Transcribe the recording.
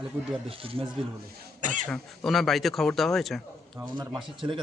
Alipurduar district, মেজবিল বলে। আচ্ছা, তো ওনার বাড়িতে খবর দেওয়া হয়েছে? হ্যাঁ, ওনার মাসির ছেলেকে।